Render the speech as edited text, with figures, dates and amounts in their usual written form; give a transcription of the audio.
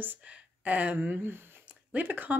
Leave a comment.